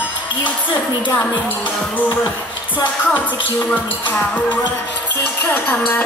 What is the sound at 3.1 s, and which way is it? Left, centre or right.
Speech, left.